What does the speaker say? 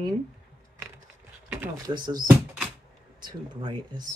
I don't know if this is too bright. It's